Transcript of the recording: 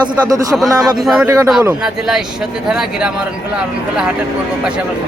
আছে তাদের উদ্দেশ্যে আপনার নাম, আপনার ফার্মের ঠিকানাটা বলুন। পাবনা জেলা ঈশ্বরদী থানা, গ্রাম অরণখোলা, অরণখোলা হাটের পূর্ব পাশে আমার।